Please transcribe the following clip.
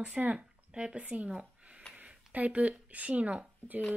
線、タイプ C の充。